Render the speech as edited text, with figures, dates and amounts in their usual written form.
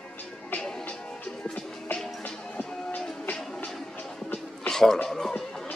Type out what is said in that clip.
Oh là là.